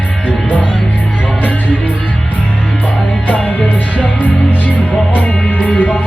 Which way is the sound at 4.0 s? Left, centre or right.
Left.